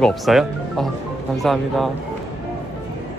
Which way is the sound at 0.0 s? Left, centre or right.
Centre.